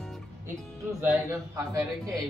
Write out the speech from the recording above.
একটু জায়গা ফাঁকা রেখে।